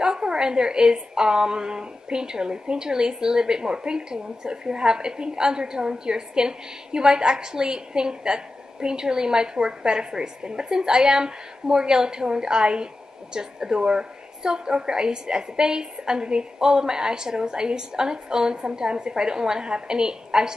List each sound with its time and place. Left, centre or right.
0.0 s a woman's voice: right